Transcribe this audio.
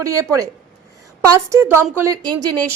ছড়িয়ে পড়ে। 5টি দমকলের ইঞ্জিন এই।